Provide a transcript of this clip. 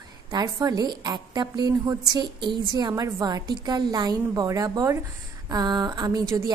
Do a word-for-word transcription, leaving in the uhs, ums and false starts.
তার ফলে একটা প্লেন হচ্ছে এই যে আমার ভার্টিক্যাল লাইন বরাবর আমি যদি।